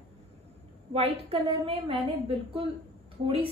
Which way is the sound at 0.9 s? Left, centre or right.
Right.